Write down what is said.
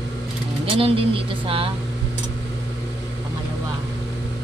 Ayan, ganun din dito sa pangalawa.